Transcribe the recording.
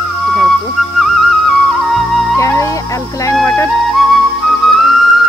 घर को। क्या है ये? Alkaline water.